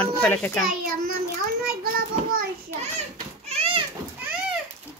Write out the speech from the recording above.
فەلەکەکان.